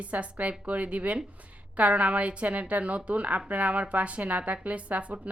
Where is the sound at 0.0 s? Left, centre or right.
Right.